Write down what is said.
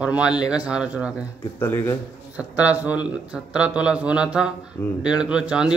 और माल ले गए सारा चुरा के। कितना ले गए? 17 तोला सोना था, 1.5 किलो चांदी।